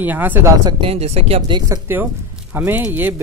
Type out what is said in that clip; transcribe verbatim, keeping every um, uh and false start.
यहाँ से डाल सकते हैं। जैसे कि आप देख सकते हो हमें ये।